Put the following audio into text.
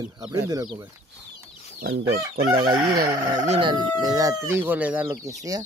Aprenden a comer. Cuando con la gallina le da trigo, le da lo que sea.